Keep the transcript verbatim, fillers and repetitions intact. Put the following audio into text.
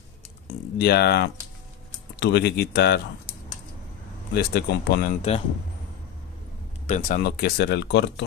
Ya tuve que quitar este componente pensando que ese era el corto.